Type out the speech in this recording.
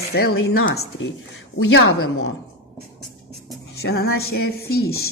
Веселий настрій. Уявимо, що на нашій афіші.